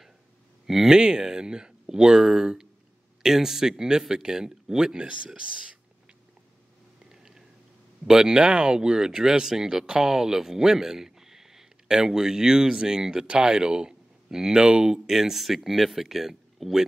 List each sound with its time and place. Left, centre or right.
0.7 s speech: centre
0.9 s speech: right
5.0 s speech: right
7.1 s a sound: centre
8.1 s speech: centre
15.0 s speech: centre